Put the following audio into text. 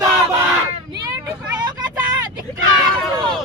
निवडणूक आयोगाचा धिक्कार.